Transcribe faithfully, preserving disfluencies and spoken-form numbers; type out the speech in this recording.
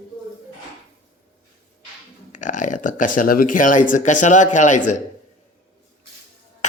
काय आता कशाला बी खेळायचं, कशाला खेळायचं.